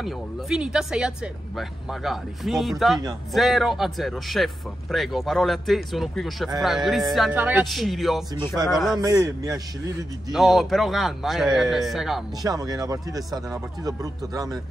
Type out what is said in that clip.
Finita 6-0. Beh, magari. Finita 0-0. Chef, prego, parole a te. Sono qui con Chef Franco, Cristian e Cirio. Se mi fai parlare a me, mi esce l'ira di Dio. No, però calma, cioè, stai calmo. Diciamo che una partita è stata una partita brutta tranne.